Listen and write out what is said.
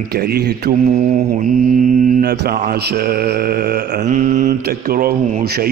كرهتموهن فعسى أن تكرهوا.